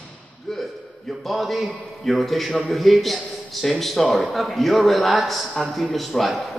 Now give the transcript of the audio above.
Good. Your body, your rotation of your hips, Yes. Same story. Okay. You relax until you strike.